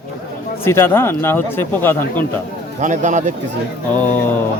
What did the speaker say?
সিটা ধান না হচ্ছে পোকা ধান, কোনটা? ধানের দানা দেখতেছি। ও।